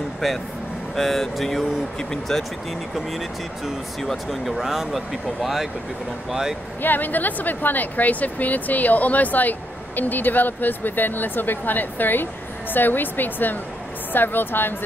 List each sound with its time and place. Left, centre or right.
0.9 s speech: centre
6.8 s a woman's voice: left